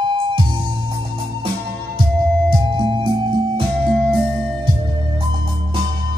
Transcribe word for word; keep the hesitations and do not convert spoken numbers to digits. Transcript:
(no speech)